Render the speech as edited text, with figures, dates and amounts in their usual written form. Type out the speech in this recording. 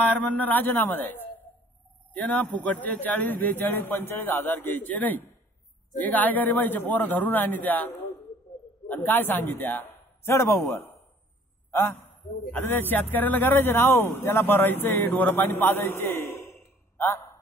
वायरमॅननं राजीनामा द्यायचा. ते ना फुकटचे 40, 42, 45 हजार घ्यायचे नाही. हे गाय गरिबाईचे पोरं धरून आणि त्या आणि काय सांगित्या चढ भाऊवर. हा, आता त्या शेतकऱ्याला गरज आहे ना हो, त्याला भरायचंय, ढोरं पाणी पाजायचे. हा.